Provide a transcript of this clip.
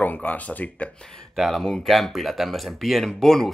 kanssa sitten täällä mun kämpillä tämmöisen pienen bonus.